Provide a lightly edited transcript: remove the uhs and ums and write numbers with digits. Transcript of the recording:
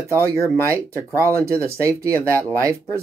With all your might to crawl into the safety of that life preserver?